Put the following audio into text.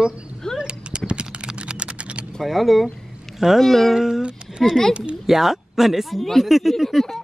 Hallo. Hallo. Ja, Vanessi.